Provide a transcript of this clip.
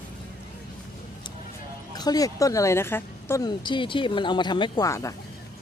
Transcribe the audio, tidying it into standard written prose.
เขาเรียกต้นอะไรนะคะ ต้นที่มันเอามาทำไม้กวาดอ่ะ